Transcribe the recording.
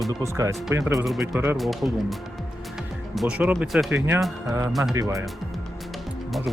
Допускається. Потім треба зробити перерву, охолонути. Бо що робить ця фігня? Нагріває. Може.